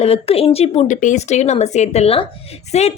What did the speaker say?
அளவுக்கு இஞ்சி பூண்டு பேஸ்ட்டையும் நம்ம சேர்த்துடலாம். சேர்த்து.